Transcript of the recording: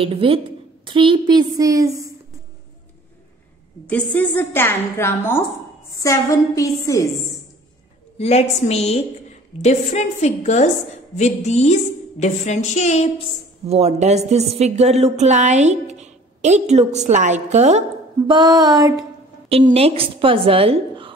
With 3 pieces. This is a tangram of 7 pieces. Let's make different figures with these different shapes. What does this figure look like? It looks like a bird. In next puzzle,